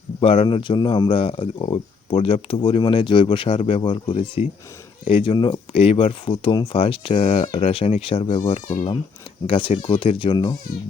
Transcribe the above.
বাড়ানোর জন্য আমরা পর্যাপ্ত পরিমাণে জৈব সার ব্যবহার করেছি। এই জন্য এইবার প্রথম ফার্স্ট রাসায়নিক সার ব্যবহার করলাম গাছের গ্রোথের জন্য।